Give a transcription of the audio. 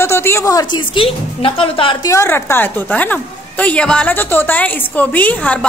होती है वो हर चीज की नकल उतारती है और रटता है तोता, है ना। तो ये वाला जो तोता है इसको भी हर बात।